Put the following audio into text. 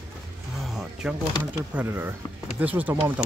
Oh, Jungle Hunter Predator. If this was the one with the